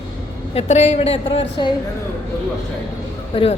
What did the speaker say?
എത്രയായി ഇവിടെ? എത്ര വർഷമായി? ഒരു വർഷമായി. ഒരു.